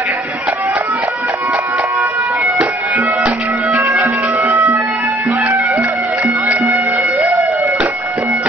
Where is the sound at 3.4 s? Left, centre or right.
Right.